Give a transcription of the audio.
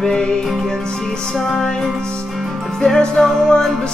Vacancy signs. If there's no one.